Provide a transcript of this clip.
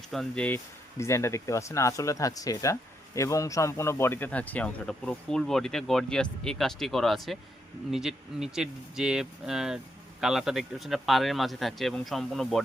Next যে ডিজাইনটা দেখতে পাচ্ছেন, আঁচলে থাকছে এটা এবং সম্পূর্ণ বডিতে থাকছে এই অংশটা, পুরো ফুল বডিতে গর্জিয়াস এই কাজটি করা আছে। নিচের যে কালারটা দেখতে পাচ্ছেন এটা পাড়ের মাঝে থাকছে এবং সম্পূর্ণ বডি।